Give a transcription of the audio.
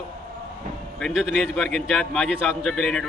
పెందుర్తి నియోజకవర్గ ఇన్ఛార్జ్ మాజీ శాసనసభ్యులైనటువంటి.